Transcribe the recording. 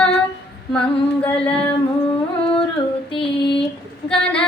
Mangala Murthy.